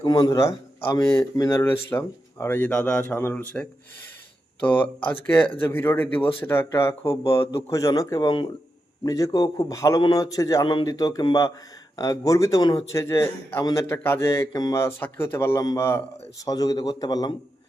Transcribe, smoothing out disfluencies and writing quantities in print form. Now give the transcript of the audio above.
বন্ধুরা, আমি মিনারুল ইসলাম আর এই যে দাদা আছে আনারুল শেখ। তো আজকে যে ভিডিওটি দিব সেটা একটা খুব দুঃখজনক এবং নিজেকেও খুব ভালো মনে হচ্ছে যে আনন্দিত কিংবা গর্বিত মনে হচ্ছে যে এমন একটা কাজে কিংবা সাক্ষী হতে পারলাম বা সহযোগিতা করতে পারলাম।